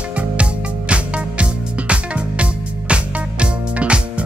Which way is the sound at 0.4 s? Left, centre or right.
Right.